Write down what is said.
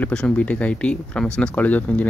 Pursuing BTech IT from SNS College of Engineering.